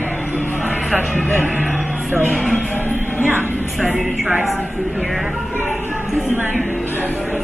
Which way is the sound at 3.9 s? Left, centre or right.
Right.